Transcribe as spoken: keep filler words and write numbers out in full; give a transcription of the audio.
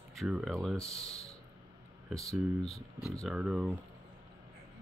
Drew Ellis, Jesus Luzardo.